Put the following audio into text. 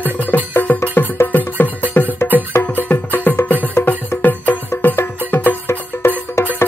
(no speech)